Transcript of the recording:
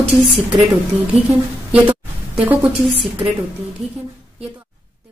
चीज़ secret होती है, ठीक है ना। ये तो देखो कुछ चीज़ सीक्रेट होती है, ठीक है ना। ये तो।